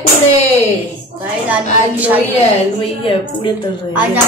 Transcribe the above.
पूड़े। आज लोई है, पूड़े तल रहे हैं।